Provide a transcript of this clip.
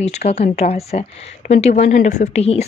बीच का कंट्रास्ट है। 2150 ही।